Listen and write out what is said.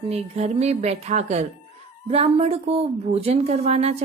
अपने घर में बैठाकर ब्राह्मण को भोजन करवाना।